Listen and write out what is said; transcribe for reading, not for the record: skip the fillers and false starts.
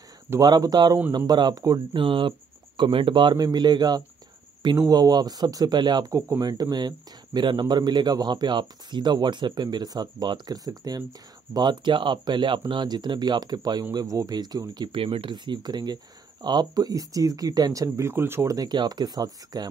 दोबारा बता रहा हूँ, नंबर आपको कमेंट बार में मिलेगा, पिन हुआ हुआ सबसे पहले आपको कमेंट में मेरा नंबर मिलेगा, वहाँ पे आप सीधा व्हाट्सएप पे मेरे साथ बात कर सकते हैं। बात क्या, आप पहले अपना जितने भी आपके पाई होंगे वो भेज के उनकी पेमेंट रिसीव करेंगे। आप इस चीज़ की टेंशन बिल्कुल छोड़ दें कि आपके साथ स्कैम।